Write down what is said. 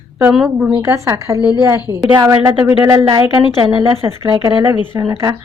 प्रमुख भूमिका साकारलेली आहे. व्हिडिओ आवडला तर व्हिडिओला लाईक आणि चॅनलला सबस्क्राईब करायला विसरू नका.